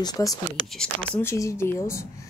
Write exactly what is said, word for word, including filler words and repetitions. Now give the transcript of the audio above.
Quest page. Just custom cheesy deals.